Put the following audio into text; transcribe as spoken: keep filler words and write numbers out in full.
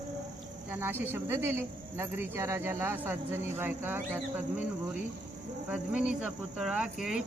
त्यांना असे शब्द दिले. नगरीच्या राजाला सात जणी बायका, त्यात पद्मिन गोरी, पद्मिनीचा पुतळा केळी.